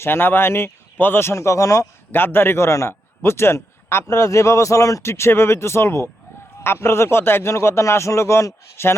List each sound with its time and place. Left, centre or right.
0.0 s speech: left
2.1 s a man's voice: left
4.0 s speech: left
5.0 s speech: left